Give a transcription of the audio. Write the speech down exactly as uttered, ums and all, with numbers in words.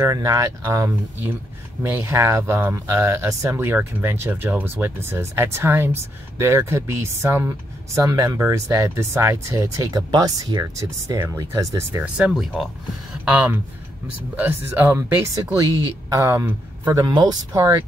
Or not um, you may have um, a assembly or convention of Jehovah's Witnesses. At times, there could be some some members that decide to take a bus here to the Stanley because this is their assembly hall. Um, um, basically, um, for the most part,